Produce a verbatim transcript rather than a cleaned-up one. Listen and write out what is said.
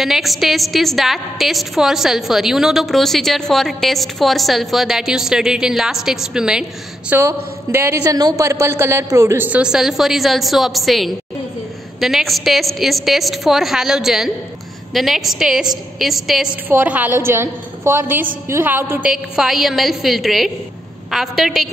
The next test is that test for sulfur. You know the procedure for test for sulfur that you studied in last experiment. So there is a no purple color produced. So sulfur is also absent. The next test is test for halogen. The next test is test for halogen. For this you have to take five milliliters filtrate. After taking